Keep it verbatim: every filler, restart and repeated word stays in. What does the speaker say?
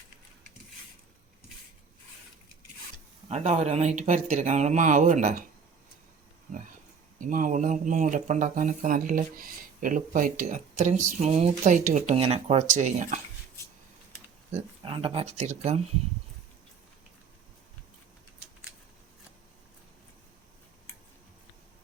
അവിടെ ഓരോന്നായിട്ട് പരത്തിയെടുക്കാം. നമ്മുടെ മാവ് കണ്ട, ഈ മാവ് കൊണ്ട് നമുക്ക് നൂലപ്പം ഉണ്ടാക്കാനൊക്കെ നല്ല എളുപ്പമായിട്ട് അത്രയും സ്മൂത്തായിട്ട് കിട്ടും ഇങ്ങനെ കുഴച്ച് കഴിഞ്ഞാൽ. ഇത് അവിടെ പരത്തിയെടുക്കാം.